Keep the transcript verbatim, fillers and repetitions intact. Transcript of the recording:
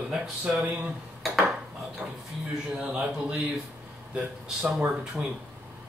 The next setting, not the confusion, I believe that somewhere between